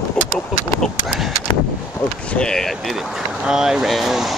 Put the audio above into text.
Oh. Okay, I did it. I ran.